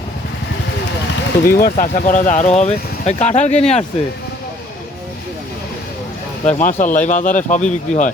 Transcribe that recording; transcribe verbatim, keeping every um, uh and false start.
তো ভিউয়ার্স, আশা করা যায় আরও হবে। ভাই, কাঁঠাল কে নিয়ে আসছে? দেখ মাশাল্লাহ, এই বাজারে সবই বিক্রি হয়।